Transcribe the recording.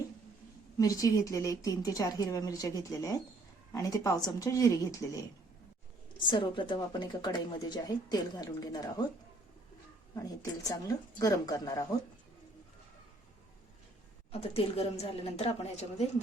मिरची घेतलेली, एक 3 ते 4 हिरव्या मिरच्या घेतलेल्या आहेत आणि ते पाव चमचा जिरे घेतलेले आहे. सर्वप्रथम आपण एका कढईमध्ये जे आहे तेल घालून घेणार आहोत आणि हे तेल चांगलं गरम करणार आहोत. आता तेल गरम झाल्यानंतर आपण याच्यामध्ये